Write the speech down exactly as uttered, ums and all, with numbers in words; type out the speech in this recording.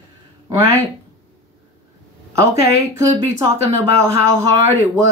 Right? Okay, could be talking about how hard it was.